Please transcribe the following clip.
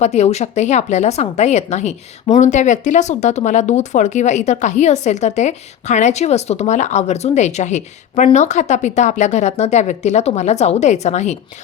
येऊ शकते हे आपल्याला सांगता येत नाही. म्हणून त्या व्यक्तीला सुद्धा तुम्हाला दूध, फळ किंवा इतर काही असेल तर ते खाण्याची वस्तू तुम्हाला आवर्जून द्यायची आहे. पण न खाता पिता आपल्या घरातनं त्या व्यक्तीला तुम्हाला जाऊ द्यायचं नाही.